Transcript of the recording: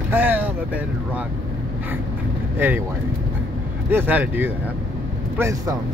Ah, my bed is rotten. Anyway, just had to do that. Flintstones.